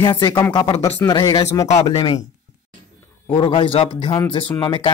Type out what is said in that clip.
से कम का प्रदर्शन रहेगा इस मुकाबले में। और गाइस आप ध्यान से सुनना, मैं।